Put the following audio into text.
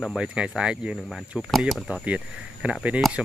ដើម្បីថ្ងៃស្អែកយើងនឹងបានជួបគ្នាបន្តទៀត។ ខណៈពេលនេះខ្ញុំ